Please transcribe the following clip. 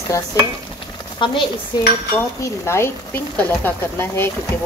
तरह से हमें इसे बहुत ही light pink colour का करना है क्योंकि वो।